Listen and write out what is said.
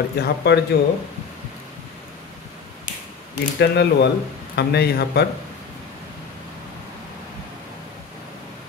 यहाँ पर जो इंटरनल वॉल हमने यहाँ पर।